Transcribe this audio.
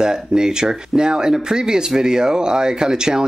That nature. Now, in a previous video, I kind of challenged